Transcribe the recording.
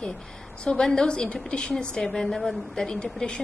Okay, so when those interpretation is there, whenever that interpretation